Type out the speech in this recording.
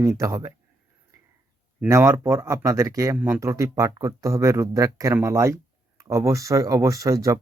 নিতে হবে। নেওয়ার পর আপনাদেরকে মন্ত্রটি পাঠ করতে হবে রুদ্রাক্ষের মালায়। অবশ্যই অবশ্যই জপ।